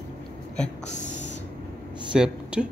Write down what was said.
Except.